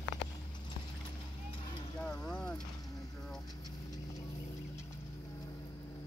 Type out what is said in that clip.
You gotta run on that girl.